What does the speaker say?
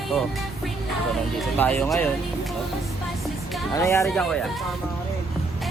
So nandito tayo ngayon. No? Ano nangyari dyan, kuya? Tama rin.